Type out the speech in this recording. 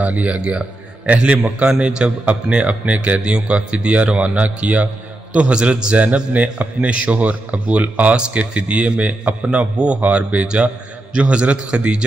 लिया गया। अहले मक्का ने जब अपने अपने कैदियों का फ़िदिया रवाना किया तो हज़रत ज़ैनब ने अपने शोहर अबुल आस के फ़िदिये में अपना वो हार भेजा जो हज़रत खदीजा।